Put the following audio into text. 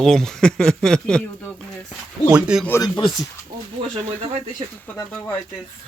Какие удобные. Ой, Ігорик, прости. О боже мой, давайте ще тут понабивайте.